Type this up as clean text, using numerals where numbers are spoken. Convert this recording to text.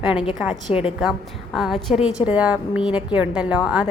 വേണമെങ്കിൽ കാച്ചിയെടുക്കാം. ചെറിയ ചെറിയ മീനൊക്കെ ഉണ്ടല്ലോ.